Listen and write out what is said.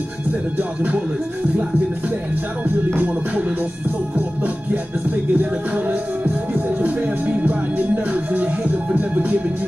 Instead of dodging bullets, Glock in the stash. I don't really wanna pull it on some so-called thug cat that's bigger than acrylics. You said your fan be riding your nerves and you hate him for never giving you.